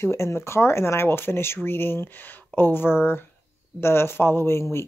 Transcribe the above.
To in the car, and then I will finish reading over the following week.